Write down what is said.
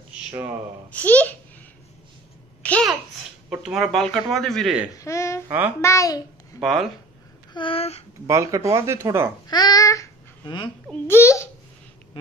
अच्छा। C cat. और तुम्हारा बाल कटवा दे वीरे। हाँ बाल। बाल? हाँ। बाल कटवा दे थोड़ा। हाँ। जी।